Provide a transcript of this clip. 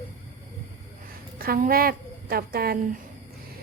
ครั้งแรกกับการ